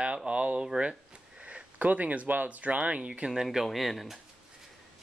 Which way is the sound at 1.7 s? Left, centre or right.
Right.